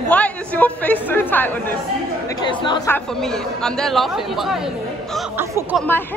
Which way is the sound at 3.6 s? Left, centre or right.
Centre.